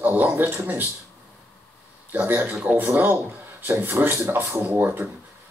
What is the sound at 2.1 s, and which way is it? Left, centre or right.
Speech, right.